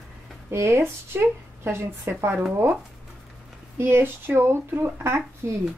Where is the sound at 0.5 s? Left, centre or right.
Right.